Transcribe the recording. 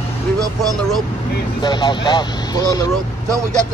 We will pull on the rope. Pull on the rope. Tell him we got the.